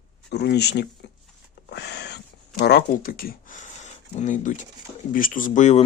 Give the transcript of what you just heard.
Рунічні оракул такий. Вони йдуть більш тут з бойовим.